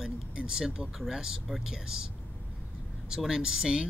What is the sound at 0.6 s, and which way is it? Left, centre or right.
Speech, centre.